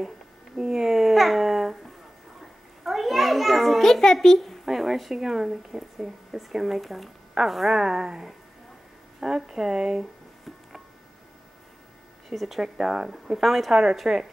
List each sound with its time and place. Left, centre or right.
0.6 s babbling: centre
2.8 s a child's voice: centre
7.7 s speech: centre
12.3 s speech: centre
13.4 s speech: centre